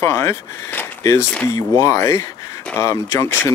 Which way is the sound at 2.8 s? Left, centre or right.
Left.